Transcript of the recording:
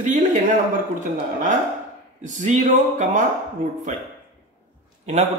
3ல என்ன நம்பர் கொடுத்துருந்தாங்கன்னா 0, √5. என்ன?